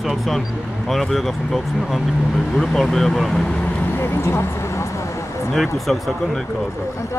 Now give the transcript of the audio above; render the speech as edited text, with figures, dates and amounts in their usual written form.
Կուսակցության հանրապետական խմբակցությունը հանդիպում էր, որը պարբերաբար է մեր Եվ ինչ հարցերի մասնավորապես։ Ներկուսակցական, ներքաղաքական։